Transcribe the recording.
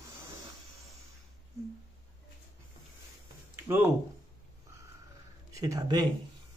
Ô, você tá bem?